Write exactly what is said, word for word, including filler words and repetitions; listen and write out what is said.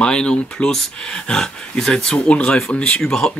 Meinung plus, ja, ihr seid so unreif und nicht überhaupt